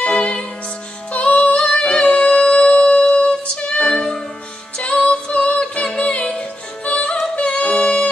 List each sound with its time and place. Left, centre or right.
0.0 s music: centre
3.8 s music: centre
4.7 s music: left
7.3 s yodeling: left